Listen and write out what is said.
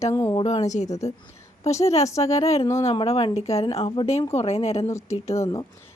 അങ്ങ് ഓടുകയാണ് ചെയ്തത്. പക്ഷേ രസകരമായിരുന്നു. നമ്മുടെ വണ്ടിക്കാരൻ അവിടെയും കുറേ നേരം നിർത്തിയിട്ട് തന്നു.